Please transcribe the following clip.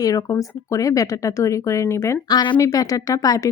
এরকম করে ব্যাটারটা তৈরি করে নেবেন। আর আমি ব্যাটারটা পাইপিং